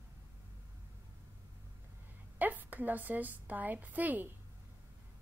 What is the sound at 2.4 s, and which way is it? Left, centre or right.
A woman's voice, right.